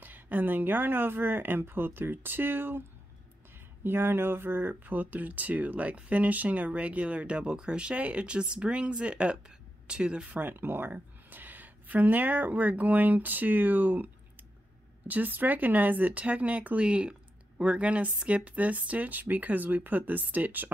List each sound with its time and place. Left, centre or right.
0.0 s speech: right; by 10.3 s centre
10.3 s speech: right